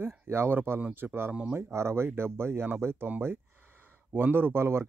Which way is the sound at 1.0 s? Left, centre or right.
Right.